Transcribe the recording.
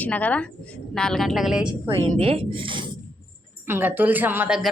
కదా, 4 గంటలకు లేచిపోయింది. ఇంకా తులసమ్మ దగ్గర.